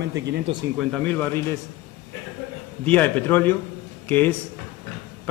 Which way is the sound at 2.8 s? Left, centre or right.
Centre.